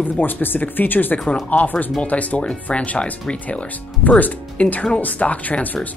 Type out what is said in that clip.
Of the more specific features that Carona offers multi-store and franchise retailers. First, internal stock transfers.